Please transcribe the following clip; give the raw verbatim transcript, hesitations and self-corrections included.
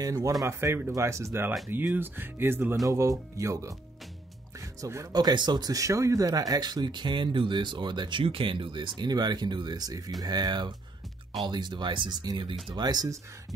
And one of my favorite devices that I like to use is the Lenovo Yoga. So, okay, so to show you that I actually can do this, or that you can do this, anybody can do this if you have all these devices, any of these devices.